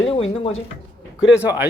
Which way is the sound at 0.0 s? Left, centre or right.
Left.